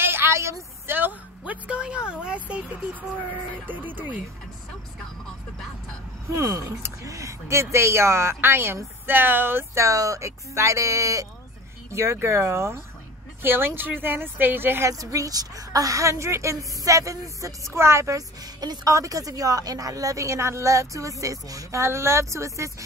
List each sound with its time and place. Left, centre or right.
0.0 s a sound: right
0.9 s speech: right
6.3 s speech: right
9.8 s a woman's voice: right
14.9 s a woman's voice: right
18.4 s a woman's voice: right
18.9 s a woman's voice: right